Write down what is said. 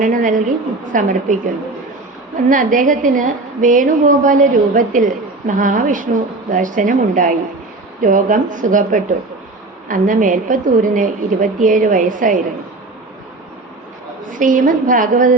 നൽകി സമർപ്പിക്കുന്നു. അന്ന് അദ്ദേഹത്തിന് വേണുഗോപാല രൂപത്തിൽ മഹാവിഷ്ണു ദർശനമുണ്ടായി. രോഗം സുഖപ്പെട്ടു. അന്ന് മേൽപ്പത്തൂരിന് 27 വയസ്സായിരുന്നു. ശ്രീമദ് ഭാഗവത.